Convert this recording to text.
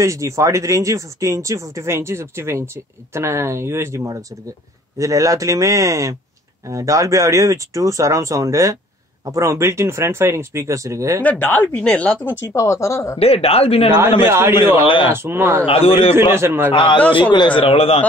UHD 43 inch, 50 inch, 55 inch, 65 inch, இத்தனை UHD models இருக்கு. இதில் எல்லாத்துலேயுமே Dolby audio with 2 surround sound, அப்புறம் built in front firing speakers இருக்கு. என்ன டால்பின்னா எல்லாத்துக்கும் சீப்பாவா தரான்? டேய், டால்பினா டால்பி ஆடியோ சும்மா. அது ஒரு equalizer மாதிரி தான். அது ஒரு ஈக்குவலைசர், அவ்வளவுதான்.